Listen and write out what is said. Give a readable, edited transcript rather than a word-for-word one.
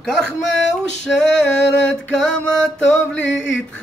כך מאושרת, כמה טוב לי איתך.